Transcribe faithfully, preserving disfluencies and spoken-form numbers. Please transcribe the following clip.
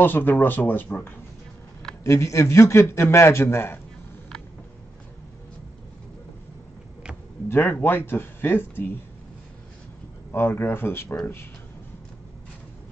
Than Russell Westbrook. If you, if you could imagine that. Derrick White to fifty. Autograph for the Spurs.